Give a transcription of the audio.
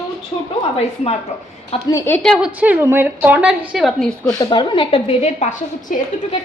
ছোট আবার স্মার্টও। আপনি এটা হচ্ছে রুমের কর্নার হিসেবে আপনি ইউজ করতে পারবেন। একটা বেডের পাশে হচ্ছে এতটুকু।